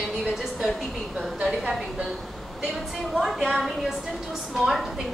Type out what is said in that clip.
When we were just 30 people, 35 people, they would say, what? Yeah, I mean, you're still too small to think.